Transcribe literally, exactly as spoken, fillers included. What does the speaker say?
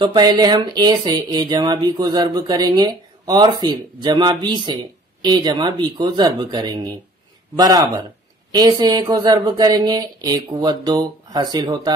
तो पहले हम ए से ए जमा बी को ज़र्ब करेंगे और फिर जमा बी से ए जमा बी को ज़र्ब करेंगे, बराबर ए से ए को ज़र्ब करेंगे, ए कुव्वत दो हासिल होता।